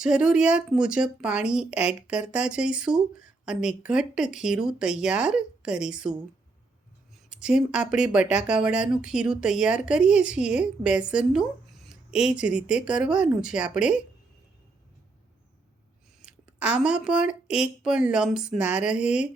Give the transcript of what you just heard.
જરૂરિયાત મુજબ પાણી એડ કરતા જઈશું અને ઘટ્ટ ખીરું તૈયાર કરીશું. જેમ આપણે બટાકાવડાનું ખીરું તૈયાર કરીએ છીએ બેસનનું, એ જ રીતે કરવાનું છે આપણે. આમાં પણ એક પણ લમ્સ ના રહે.